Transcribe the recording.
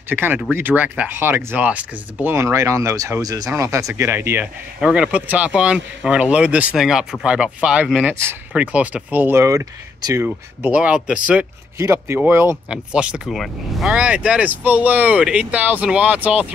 to kind of redirect that hot exhaust because it's blowing right on those hoses. I don't know if that's a good idea. And we're going to put the top on and we're going to load this thing up for probably about 5 minutes, pretty close to full load, to blow out the soot, heat up the oil, and flush the coolant. All right, that is full load, 8,000 watts all